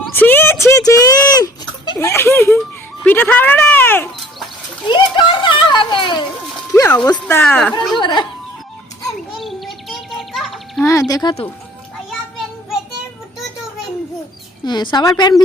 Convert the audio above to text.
ছি ছি ছি, পিঠে থাবড়া রে, কি অবস্থা। হ্যাঁ, দেখা তো। হ্যাঁ, সবার প্যান্ট।